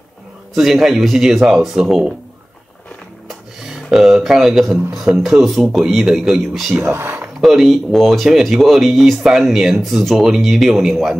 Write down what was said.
之前看游戏介绍的时候，看到一个很特殊诡异的一个游戏哈。我前面也提过，2013年制作，2016年完。